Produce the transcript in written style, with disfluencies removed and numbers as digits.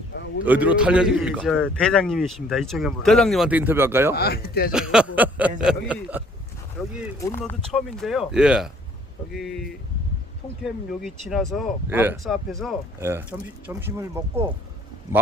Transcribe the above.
어디로 탈 예정입니까? 저 대장님이십니다. 이쪽에 뭐 대장님한테 인터뷰할까요? 아, 대장. 여기 on-road 처음인데요. 예. 여기 통캠 여기 지나서 예. 마곡사 앞에서 예. 점심을 먹고.